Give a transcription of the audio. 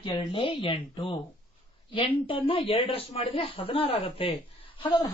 ಎರಡಲೇ 8, 8ನ್ನ 2ರಷ್ಟು ಮಾಡಿದ್ರೆ 16 ಆಗತ್ತೆ. ಹಾಗಾದ್ರೆ.